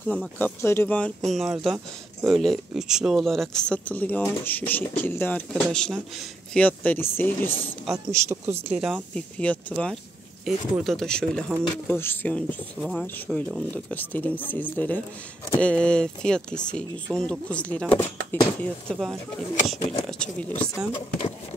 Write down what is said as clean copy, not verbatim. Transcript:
Saklama kapları var. Bunlar da böyle üçlü olarak satılıyor. Şu şekilde arkadaşlar. Fiyatlar ise 169 lira bir fiyatı var. Evet, burada da şöyle hamur porsiyoncusu var. Şöyle onu da göstereyim sizlere. Fiyatı ise 119 lira bir fiyatı var. Evet, şöyle açabilirsem.